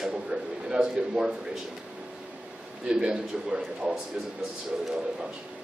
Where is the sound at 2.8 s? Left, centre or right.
Centre.